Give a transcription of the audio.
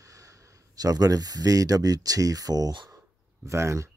So I've got a VW T4 van.